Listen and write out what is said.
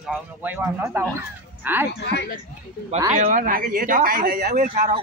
Ngồi quay qua nói tao. Bà kêu á là cái dĩa trái cây này giải quyết sao đâu.